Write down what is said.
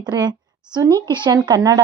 Suni Kishan Kannada.